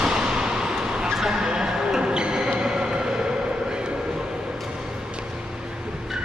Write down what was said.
嚇親我。